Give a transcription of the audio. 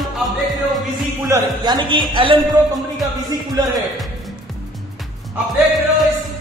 आप देख रहे हो विजी कूलर, यानी कि Elon pro company का विजी कूलर है। आप देख रहे हो इस